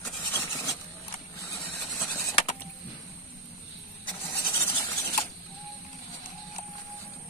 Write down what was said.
(no speech)